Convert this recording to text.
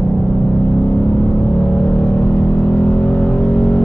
(no speech)